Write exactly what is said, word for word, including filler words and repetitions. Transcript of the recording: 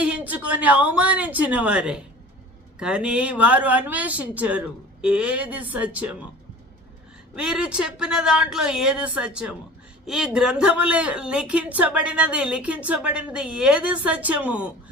అసహించుకొని అవమానించిన వారే. కానీ వారు అన్వేషించారు, ఏది సత్యము, వీరు చెప్పిన దాంట్లో ఏది సత్యము, ఈ గ్రంథములో లిఖించబడినది లిఖించబడినది ఏది సత్యము.